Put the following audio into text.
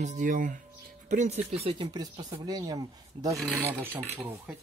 Сделал. В принципе, с этим приспособлением даже не надо шампуров. Хотя